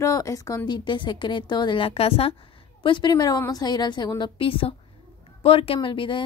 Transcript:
Escondite secreto de la casa. Pues primero vamos a ir al segundo piso, porque me olvidé.